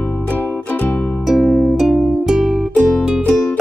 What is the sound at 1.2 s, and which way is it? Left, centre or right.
Music, centre.